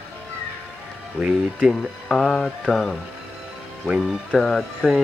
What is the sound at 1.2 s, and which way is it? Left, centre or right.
Speech, right.